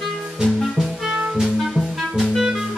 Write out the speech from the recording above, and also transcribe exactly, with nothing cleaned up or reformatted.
(no speech)